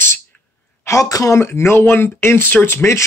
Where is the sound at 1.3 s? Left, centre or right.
Left.